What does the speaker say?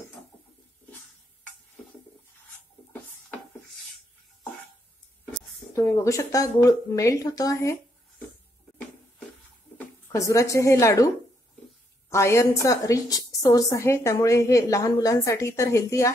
तुम्ही बघू शकता गूळ मेल्ट होतो आहे. खजुराचे हे लाडू आयर्नचा रिच सोर्स आहे, त्यामुळे हे लहान मुलांसाठी तर हेल्दी.